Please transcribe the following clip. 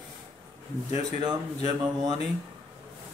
जय श्री राम, जय माँ भवानी।